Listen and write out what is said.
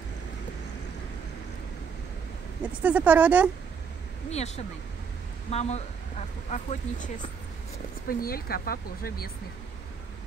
Это что за порода? Мешанный. Мама охотничья спаниелька, а папа уже местный.